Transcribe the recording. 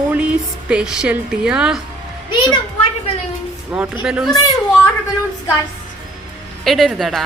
Holi special ടിയാ. Water balloons. Water balloons. Water balloons, guys. ഇടരുതടാ.